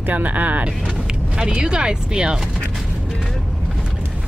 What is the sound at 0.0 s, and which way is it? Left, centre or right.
Speech, right.